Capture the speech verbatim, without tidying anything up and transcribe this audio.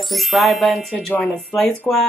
Subscribe button to join the Slay Squad.